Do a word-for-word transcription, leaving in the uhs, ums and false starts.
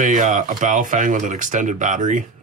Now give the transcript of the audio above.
A, uh, a Baofeng with an extended battery.